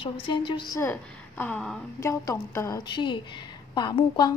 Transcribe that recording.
首先就是要懂得去把目光。